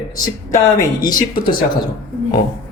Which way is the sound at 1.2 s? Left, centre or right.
Left.